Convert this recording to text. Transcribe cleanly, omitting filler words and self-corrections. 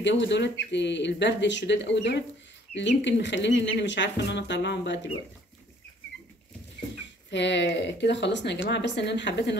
الجو دولت، البرد الشديد قوي دولت اللي يمكن مخليني ان أنا مش عارفه ان أنا اطلعهم بقى دلوقتي. فكده خلصنا يا جماعة، بس ان أنا حبيت ان.